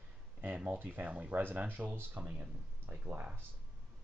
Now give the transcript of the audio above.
and multifamily residentials coming in like last.